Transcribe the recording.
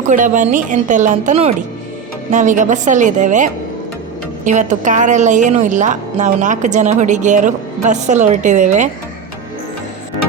ಕೂಡ ಬನ್ನಿ, ಎಂತೆಲ್ಲ ಅಂತ ನೋಡಿ. ನಾವೀಗ ಬಸ್ಸಲ್ಲಿದ್ದೇವೆ. ಇವತ್ತು ಕಾರೆಲ್ಲ ಏನೂ ಇಲ್ಲ, ನಾವು ನಾಲ್ಕು ಜನ ಹುಡುಗಿಯರು ಬಸ್ಸಲ್ಲಿ ಹೊರಟಿದ್ದೇವೆ.